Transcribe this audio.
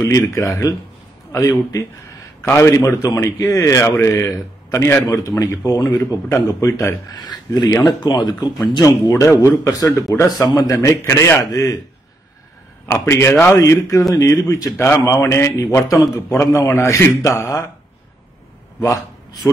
சொல்லியிருக்கிறார்கள். அதை ஒட்டி காவேரி மருத்துவமனைக்கு அவர் தனியார் மருத்துவமனைக்கு போகணும்னு விருப்பப்பட்டு அங்கே போயிட்டார். இதில் எனக்கும் அதுக்கும் கொஞ்சம் கூட 1% கூட சம்பந்தமே கிடையாது. அப்படி ஏதாவது இருக்குதுன்னு நிரூபிச்சுட்டா மவனே, நீ ஒருத்தனுக்கு பிறந்தவனாக இருந்தா வா.